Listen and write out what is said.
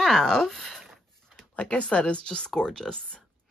Have, like I said, is just gorgeous.